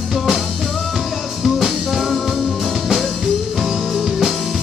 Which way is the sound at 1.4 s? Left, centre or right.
Centre.